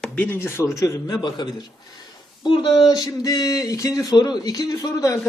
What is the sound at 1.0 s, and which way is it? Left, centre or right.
Speech, left.